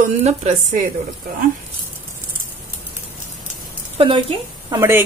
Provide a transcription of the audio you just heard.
ഒന്ന് പ്രസ് ചെയ്ത് കൊടുക്കുക. അപ്പൊ നോക്കി, നമ്മുടെ